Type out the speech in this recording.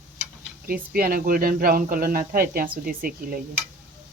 Crispy અને golden brown કલરના થાય ત્યાં સુધી શેકી લઈએ.